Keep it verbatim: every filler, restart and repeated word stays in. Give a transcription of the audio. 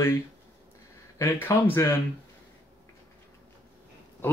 And it comes in a